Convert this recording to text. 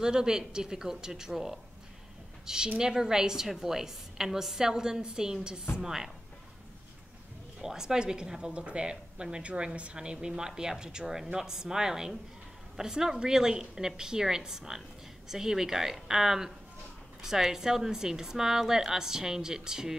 A little bit difficult to draw. She never raised her voice and was seldom seen to smile. Well, I suppose we can have a look there when we're drawing Miss Honey. We might be able to draw her not smiling, but it's not really an appearance one. So here we go. So seldom seen to smile. Let us change it to